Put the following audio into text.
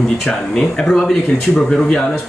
15 anni, è probabile che il cibo peruviano